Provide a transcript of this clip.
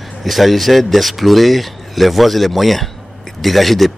Il s'agissait d'explorer les voies et les moyens, dégager des